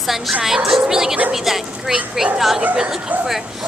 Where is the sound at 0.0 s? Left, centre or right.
Centre.